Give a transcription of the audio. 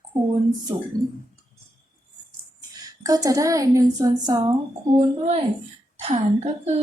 คูณสูง ก็จะได้1ส่วน2คูณด้วยฐานก็คือ